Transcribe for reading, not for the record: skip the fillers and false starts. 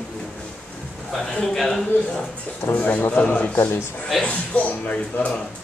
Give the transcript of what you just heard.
Fanaticada. Otra vez las notas musicales. ¿Eh? Con la guitarra.